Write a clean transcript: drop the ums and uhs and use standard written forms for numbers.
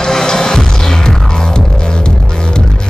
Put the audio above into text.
(no speech)